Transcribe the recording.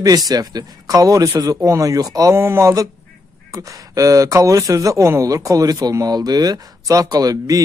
5 səhvdir. Kalori sözü 10-la yox, alınmalıdır. Kalori sözü də 10 olur. Kolorit olmalıdır. Cavab qalır 1.